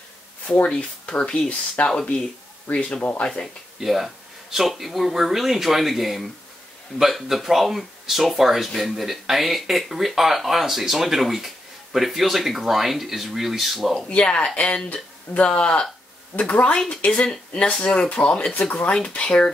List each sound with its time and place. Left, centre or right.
0.7 s speech: left
1.8 s speech: left
3.8 s speech: centre
14.0 s speech: left